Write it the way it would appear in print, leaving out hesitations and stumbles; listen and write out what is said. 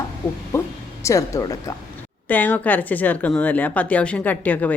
ഉപ്പ് ചേർത്ത് കൊടുക്കാം. തേങ്ങ ഒക്കെ അരച്ച് ചേർക്കുന്നതല്ലേ, അപ്പോൾ അത്യാവശ്യം കട്ടിയൊക്കെ വരും.